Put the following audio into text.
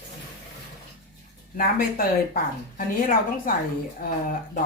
น้ำใบเตยปั่น คราวนี้เราต้องใส่ ดอก